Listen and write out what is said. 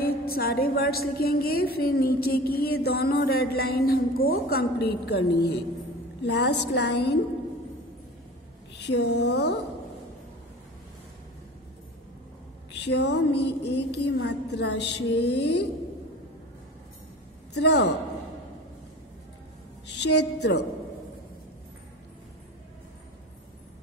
सारे वर्ड्स लिखेंगे, फिर नीचे की ये दोनों रेड लाइन हमको कंप्लीट करनी है। लास्ट लाइन, क्ष, क्ष में ए की मात्रा शे, त्र, क्षेत्र।